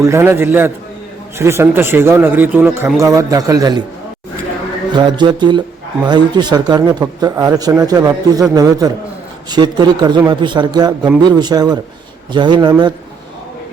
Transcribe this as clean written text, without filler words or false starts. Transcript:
बुलढाणा जिल्ह्यात श्री संत शेगाव नगरीतून खामगावात दाखल झाली. राज्यातील महायुती सरकारने फक्त आरक्षणाच्या बाबतीतच नव्हे तर शेतकरी कर्जमाफीसारख्या गंभीर विषयावर जाहीरनाम्यात.